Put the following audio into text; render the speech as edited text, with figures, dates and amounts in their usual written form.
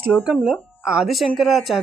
శ్లోకంలో ఆదిశంకరాచార్య.